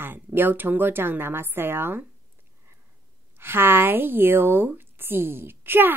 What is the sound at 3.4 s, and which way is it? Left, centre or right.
Speech, right.